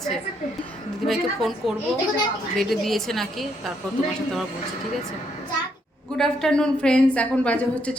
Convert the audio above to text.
দিদিভাইকে ফোন করব, বেডে দিয়েছে নাকি, তারপর তোমার সাথে আবার বলছি, ঠিক আছে? Good afternoon friends, এখন বাজে হচ্ছে।